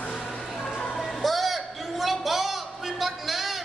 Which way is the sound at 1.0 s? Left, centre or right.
Centre.